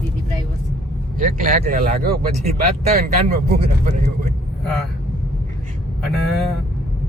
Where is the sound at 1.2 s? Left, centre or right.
Right.